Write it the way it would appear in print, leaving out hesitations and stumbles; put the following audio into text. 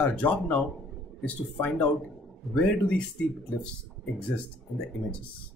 Our job now is to find out where do these steep cliffs exist in the images.